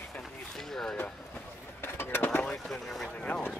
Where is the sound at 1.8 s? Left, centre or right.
Left.